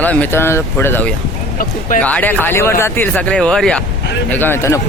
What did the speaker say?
चला मित्रांनो, पुढे जाऊया. गाड्या खालीवर जातील सगळे, वर या. हे का मित्रांनो.